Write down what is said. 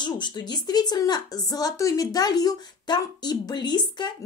Что действительно золотой медалью там и близко.